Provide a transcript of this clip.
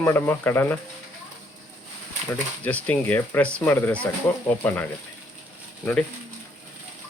ಮಾಡಮ್ಮ ಕಡನ. ನೋಡಿ, ಜಸ್ಟ್ ಹಿಂಗೆ ಪ್ರೆಸ್ ಮಾಡಿದ್ರೆ ಸಾಕು, ಓಪನ್ ಆಗುತ್ತೆ ನೋಡಿ.